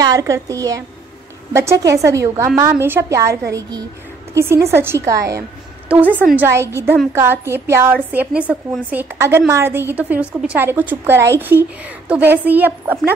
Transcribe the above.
प्यार करती है। बच्चा कैसा भी होगा, माँ हमेशा प्यार करेगी। तो किसी ने सच ही कहा है। तो उसे समझाएगी धमका के, प्यार से, अपने सुकून से। अगर मार देगी तो फिर उसको बेचारे को चुप कराएगी। तो वैसे ही अपना।